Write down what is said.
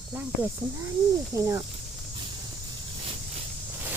ล่างเกิดสนั่นอยู่พี่น้อง